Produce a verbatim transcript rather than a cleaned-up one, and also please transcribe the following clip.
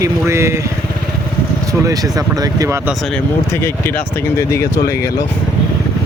মোড়ে চলে এসেছে, আপনারা দেখতে পাচ্ছেন। এই মোড় থেকে একটি রাস্তা কিন্তু এদিকে চলে গেল।